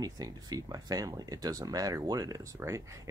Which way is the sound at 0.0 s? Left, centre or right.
Centre.